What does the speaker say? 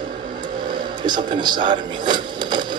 There's something inside of me.